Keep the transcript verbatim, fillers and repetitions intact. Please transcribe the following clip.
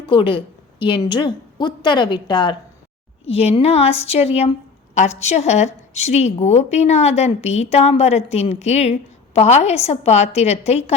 கொடு என்று உத்தரவிட்டார். என்ன ஆச்சரியம்! அர்ச்சகர் ஸ்ரீ கோபிநாதன் பீதாம்பரத்தின் கீழ் பாயச பாத்திரத்தை.